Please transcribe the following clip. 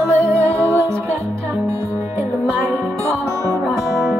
I was baptized in the mighty Colorado.